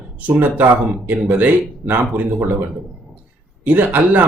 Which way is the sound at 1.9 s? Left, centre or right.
Right.